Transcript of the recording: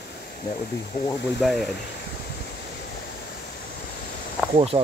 That would be horribly bad. Of course, I